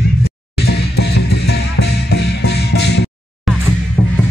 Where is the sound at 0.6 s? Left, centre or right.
Left.